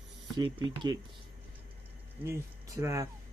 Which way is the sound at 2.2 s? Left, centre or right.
Centre.